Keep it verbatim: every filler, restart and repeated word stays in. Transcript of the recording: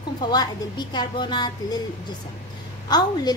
فوائد البيكربونات للجسم أو.